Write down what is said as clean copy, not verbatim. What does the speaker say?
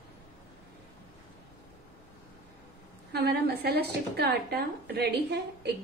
हमारा मसाला स्ट्रिप का आटा रेडी है।